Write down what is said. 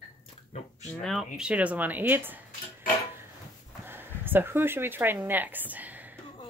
Nope. Nope, she doesn't want to eat. So who should we try next?